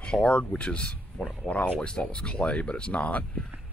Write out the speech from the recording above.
Hard, which is what I always thought was clay, but it's not.